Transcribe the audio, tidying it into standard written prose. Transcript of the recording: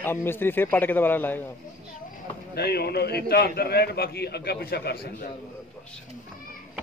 اب مستری فیر پٹ کے دوبارہ لائے گا۔ نہیں، ہن اٹاں اندر رہن، باقی اگا پچھا کر سکدا۔